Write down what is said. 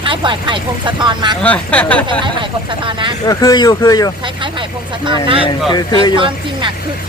ล้ายๆไผ่พงศธรมาคล้ายๆไผ่พงศธรนะ เออ คืออยู่ คืออยู่ คล้ายๆไผ่พงศธรนะ แม่นๆ คืออยู่ แต่ความจริงน่ะคือ